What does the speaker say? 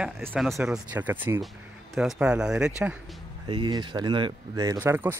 Están los cerros de Chalcatzingo. Te vas para la derecha, ahí saliendo de los arcos.